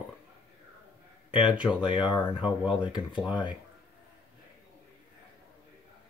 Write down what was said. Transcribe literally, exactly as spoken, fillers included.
agile they are and how well they can fly.